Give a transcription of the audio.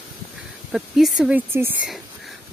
Подписывайтесь.